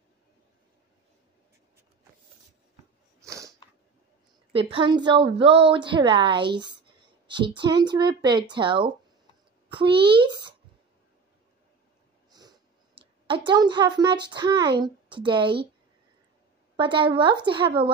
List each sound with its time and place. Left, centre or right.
3.3 s a sound: centre
4.5 s a woman's voice: right
12.3 s speech: centre
16.7 s a woman's voice: centre